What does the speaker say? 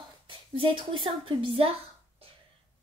Vous avez trouvé ça un peu bizarre?